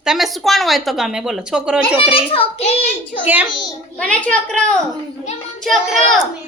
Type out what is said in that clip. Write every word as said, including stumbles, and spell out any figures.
તમે શું કોણ હોય તો ગમે, બોલો? છોકરો, છોકરી? છોકરી. કેમ? મને છોકરો, છોકરો.